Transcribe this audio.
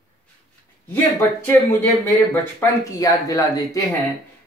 ये बच्चे मुझे मेरे बचपन की याद दिला देते हैं।